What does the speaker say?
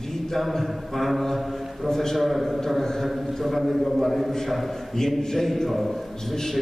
Witam pana profesora doktora habilitowanego Mariusza Jędrzejko z Wyższej